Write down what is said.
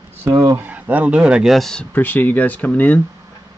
So that'll do it, I guess. Appreciate you guys coming in.